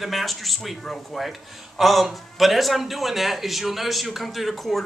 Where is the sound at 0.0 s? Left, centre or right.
Centre.